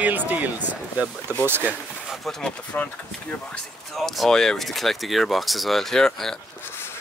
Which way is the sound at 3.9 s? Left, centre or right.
Centre.